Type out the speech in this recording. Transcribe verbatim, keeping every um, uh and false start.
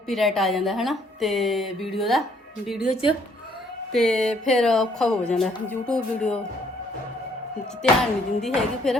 کاپی رائٹ آ جاندا ہنا، تے ویڈیو دا ویڈیو چ تے فیر اوکھا ہو جاندا، YouTube video چ دھیان نہیں دیندی ہیگی فیر۔